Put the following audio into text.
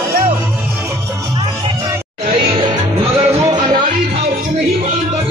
मगर वो अनाड़ी था, उसको नहीं मालूम था।